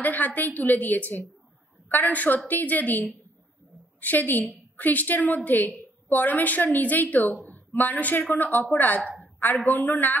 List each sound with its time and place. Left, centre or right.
0.0 s a woman's voice: left
9.2 s a sound: left
9.7 s a woman's voice: left